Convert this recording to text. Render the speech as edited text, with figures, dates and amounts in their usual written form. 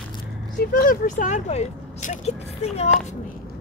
She fell over sideways. She's like, get this thing off me.